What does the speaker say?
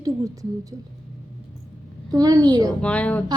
একটু ঘুরতে নিয়ে চলো, তোমরা নিয়ে যাও। সময়।